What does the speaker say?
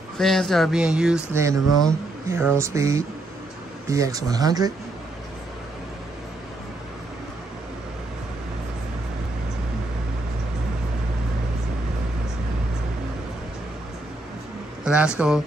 Fans that are being used today in the room, the Aerospeed BX100. Lasko